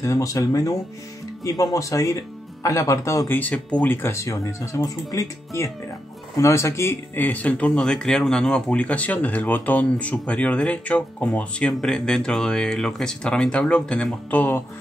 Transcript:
Tenemos el menú y vamos a ir al apartado que dice publicaciones. Hacemos un clic y esperamos. Una vez aquí es el turno de crear una nueva publicación desde el botón superior derecho. Como siempre, dentro de lo que es esta herramienta blog tenemos todo.